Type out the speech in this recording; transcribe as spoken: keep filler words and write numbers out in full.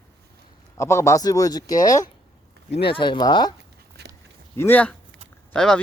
아빠가 마술 보여줄게. 민우야, 잘 봐. 민우야, 잘 봐.